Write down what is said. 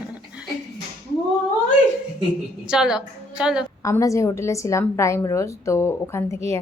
চলো চলো। আমরা যে হোটেলে ছিলাম প্রাইম রোজ, তো ওখান থেকেই।